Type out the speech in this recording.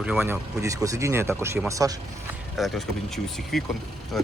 Регулювання водійського сидіння, також є масаж, електросклопідіймачі усіх вікон.